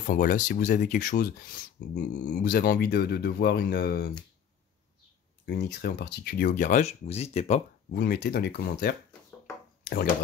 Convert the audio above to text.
Enfin voilà, si vous avez quelque chose, vous avez envie de voir une X-Ray en particulier au garage, vous n'hésitez pas, vous le mettez dans les commentaires et on regardera.